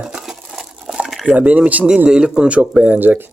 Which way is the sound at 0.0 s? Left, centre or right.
Centre.